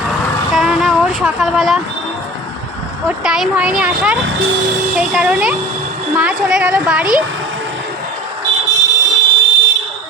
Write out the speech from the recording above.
কেননা ওর সকালবেলা ওর টাইম হয়নি আসার, সেই কারণে মা চলে গেল বাড়ি।